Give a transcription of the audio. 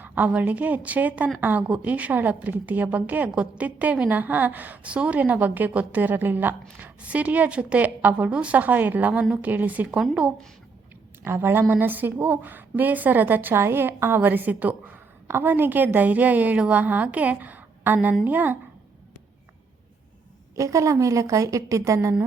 ಅವಳಿಗೆ ಚೇತನ್ ಹಾಗೂ ಈಶಾಳ ಪ್ರೀತಿಯ ಬಗ್ಗೆ ಗೊತ್ತಿತ್ತೇ ವಿನಃ ಸೂರ್ಯನ ಬಗ್ಗೆ ಗೊತ್ತಿರಲಿಲ್ಲ. ಸಿರಿಯ ಜೊತೆ ಅವಳೂ ಸಹ ಎಲ್ಲವನ್ನೂ ಕೇಳಿಸಿಕೊಂಡು ಅವಳ ಮನಸ್ಸಿಗೂ ಬೇಸರದ ಛಾಯೆ ಆವರಿಸಿತು. ಅವನಿಗೆ ಧೈರ್ಯ ಹೇಳುವ ಹಾಗೆ ಅನನ್ಯ ಹೆಗಲ ಮೇಲೆ ಕೈ ಇಟ್ಟಿದ್ದನ್ನು.